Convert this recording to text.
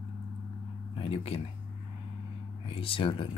Đấy, điều kiện này. X lớn.